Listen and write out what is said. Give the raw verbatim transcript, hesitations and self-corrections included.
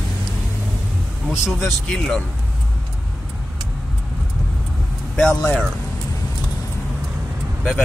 Μουσούδες σκύλων. Bel Air.